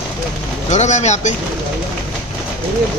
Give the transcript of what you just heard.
Nora ma'am यहाँ पे।